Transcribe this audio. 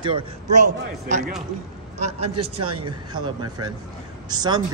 Door. Bro, Nice, there you go. I'm just telling you, hello, my friend. Someday.